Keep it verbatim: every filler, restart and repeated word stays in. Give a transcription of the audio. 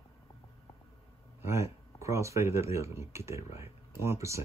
Right? Crossfaded that. Let me get that right. one percent.